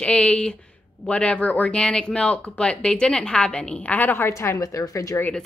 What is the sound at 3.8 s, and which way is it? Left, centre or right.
Speech, left.